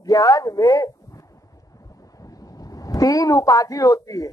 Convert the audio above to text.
ज्ञान में तीन उपाधि होती है।